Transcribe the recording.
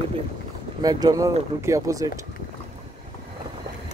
पे McDonald hotel के opposite.